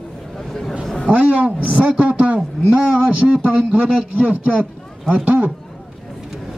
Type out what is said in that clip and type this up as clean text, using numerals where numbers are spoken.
Ayan, 50 ans, main arrachée par une grenade IF4 à Tours.